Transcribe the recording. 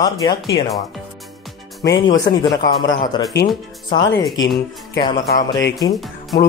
මාර්ගයක් තියෙනවා. මේ නිවස නිදන කාමර හතරකින්, සාලයකින්, කෑම කාමරයකින්, මුළු